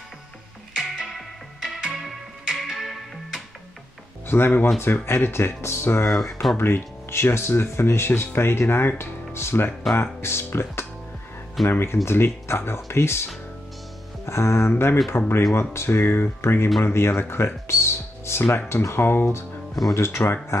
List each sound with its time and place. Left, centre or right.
0.7 s music: centre
4.3 s speech: left
6.0 s speech: centre
6.5 s speech: left